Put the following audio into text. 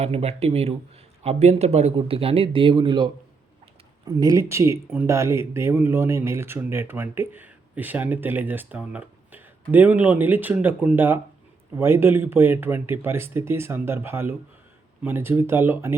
వారిని బట్టి మీరు అభ్యంతరపడకూడదు, కానీ దేవునిలో నిలిచి ఉండాలి. దేవునిలోనే నిలిచి ఉండేటువంటి విషయాన్ని తెలియజేస్తూ ఉన్నారు. దేవునిలో నిలిచి ఉండకుండా వైదొలిగిపోయేటువంటి పరిస్థితి, సందర్భాలు మన జీవితాల్లో.